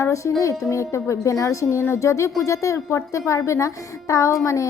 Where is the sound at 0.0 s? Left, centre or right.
Left.